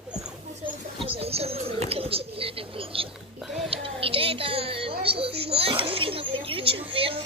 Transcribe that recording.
Så velkommen til den her video. I dag der sidder Frederik og filmer på YouTube, og jeg.